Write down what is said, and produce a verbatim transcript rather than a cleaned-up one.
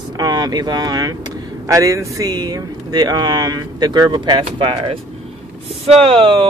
Um, Yvonne. I didn't see the um the Gerber pacifiers. So.